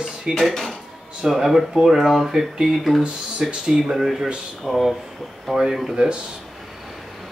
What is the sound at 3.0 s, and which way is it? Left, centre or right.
Speech, right.